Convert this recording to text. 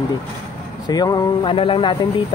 So yung ano lang natin dito.